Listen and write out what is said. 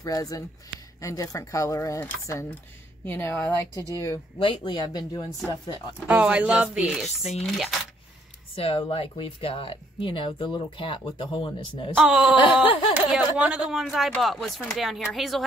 Resin and different colorants, and you know, I like to do, lately I've been doing stuff that oh, I love these. Themed. Yeah. So like we've got, you know, the little cat with the hole in his nose. Oh, yeah, one of the ones I bought was from down here. Hazel.